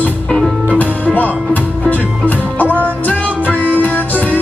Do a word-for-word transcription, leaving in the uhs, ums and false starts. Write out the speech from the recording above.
One, two, one, two, three, it's